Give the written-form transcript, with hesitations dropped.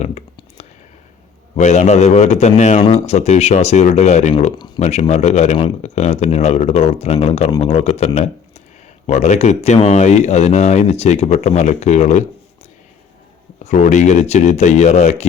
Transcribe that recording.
അപ്പോൾ ഏതാണ്ട് അതേപോലെയൊക്കെ തന്നെയാണ് സത്യവിശ്വാസികളുടെ കാര്യങ്ങളും മനുഷ്യന്മാരുടെ കാര്യങ്ങളും തന്നെയാണ്. അവരുടെ പ്രവർത്തനങ്ങളും കർമ്മങ്ങളൊക്കെ തന്നെ വളരെ കൃത്യമായി അതിനായി നിശ്ചയിക്കപ്പെട്ട മലക്കുകൾ ക്രോഡീകരിച്ചെഴുതി തയ്യാറാക്കി.